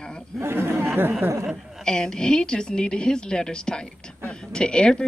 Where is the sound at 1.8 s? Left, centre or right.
Centre.